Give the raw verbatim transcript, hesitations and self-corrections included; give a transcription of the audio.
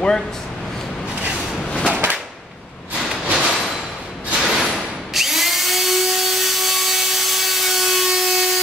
Works.